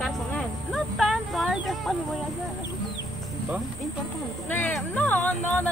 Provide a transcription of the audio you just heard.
Con él. No tanto, ay, después lo voy a hacer. ¿Va? Importante. No.